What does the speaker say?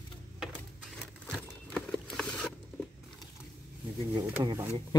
Niki nggih utuh nggih, Pak nggih.